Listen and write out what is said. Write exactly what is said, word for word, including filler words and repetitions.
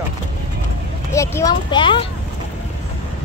Y aquí vamos para allá.